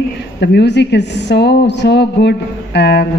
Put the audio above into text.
The music is so so good.